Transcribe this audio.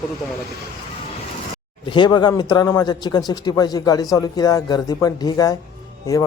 दाखवतो तुम्हाला तिकडे. हे बघा मित्रांनो, माझ्या चिकन 65ची गाडी चालू केली आहे. गर्दी पण ठीक आहे. हे बघा.